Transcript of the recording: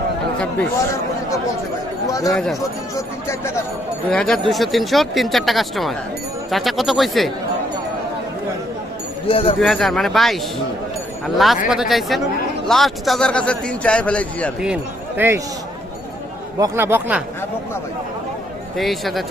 26। 2000। 2200, 300, 3-4 টাকা। 2200, 300, 3-4টা কাস্টমার। চাচা কত কইছে? 2000। 2000 মানে 22। আর লাস্ট কত চাইছেন? লাস্ট চাচার কাছে 3 চাই ফেলেছি আমি। 3, 23। বকনা, বকনা। হ্যাঁ, বকনা ভাই। 23,000।